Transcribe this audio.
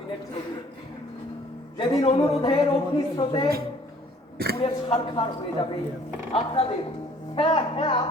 ছবি, যেদিন অনুরোধের অগ্নিস্রোতে পুড়ে ছারখার হয়ে যাবে আপনাদের, হ্যাঁ হ্যাঁ।